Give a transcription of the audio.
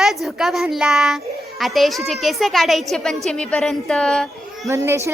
झोका बांधला. आता येशूचे केस काढायचे पंचमीपर्यंत, म्हणून येशूला.